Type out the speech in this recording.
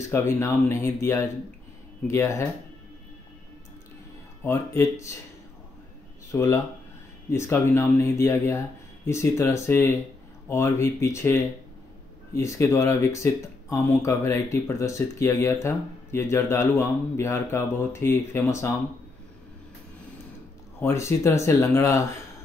इसका भी नाम नहीं दिया गया है। और H16 इसका भी नाम नहीं दिया गया है। इसी तरह से और भी पीछे इसके द्वारा विकसित आमों का वैरायटी प्रदर्शित किया गया था। ये जर्दालू आम बिहार का बहुत ही फेमस आम। और इसी तरह से लंगड़ा।